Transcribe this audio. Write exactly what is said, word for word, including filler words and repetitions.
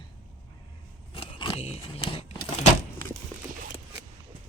โอเค อันนี้แหละ